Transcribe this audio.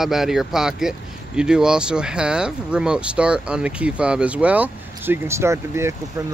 Out of your pocket. You do also have remote start on the key fob as well, so you can start the vehicle from